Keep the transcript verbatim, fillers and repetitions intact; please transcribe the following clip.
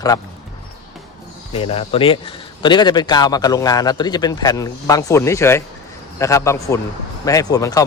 ครับ นี่นะตัวนี้ตัวนี้ก็จะเป็นกาวมากับโรงงานนะตัวนี้จะเป็นแผ่นบังฝุ่นเฉยๆ นะครับบังฝุ่นไม่ให้ฝุ่นมันเข้า